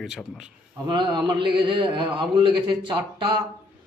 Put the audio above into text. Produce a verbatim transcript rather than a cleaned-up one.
লেগেছে আপনার? আমার আমার লেগেছে আহ, আগুন লেগেছে চারটা।